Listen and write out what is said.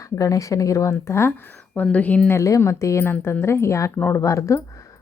ಗಣೇಶನಿಗಿರುವಂತಹ ಒಂದು ಹಿನ್ನೆಲೆ ಮತ್ತು ಏನಂತಂದರೆ ಯಾಕೆ ನೋಡಬಾರ್ದು.